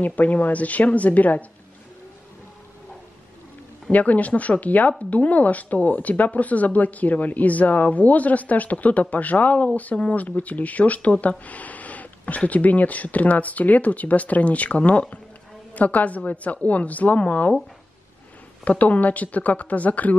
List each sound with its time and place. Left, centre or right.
0.0 s speech: left
3.9 s speech: left
18.6 s speech: left